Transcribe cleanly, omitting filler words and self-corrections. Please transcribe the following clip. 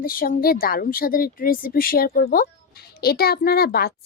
সঙ্গে দারুণ স্বাদের একটি রেসিপি শেয়ার করব। এটা আপনারা বাচ্চা